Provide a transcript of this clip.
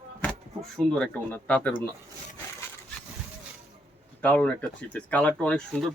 খুব সুন্দর একটা ওড়না, তাঁতের ওড়না, দারুণ একটা থ্রি পিস। কালারটা অনেক সুন্দর।